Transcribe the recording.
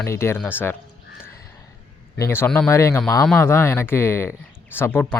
பண்ணிக்கிட்டே இருந்தேன் சார். நீங்கள் சொன்ன மாதிரி எங்கள் மாமா தான் எனக்கு சப்போர்ட்.